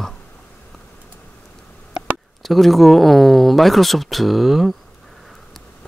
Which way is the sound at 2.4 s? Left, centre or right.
Centre.